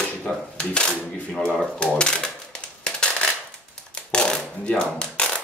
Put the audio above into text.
Crescita dei funghi fino alla raccolta. Poi andiamo.